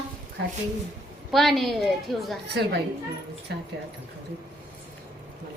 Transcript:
खाते. पाणी ठेव जा. चल बाई, चहा प्या आता. मला.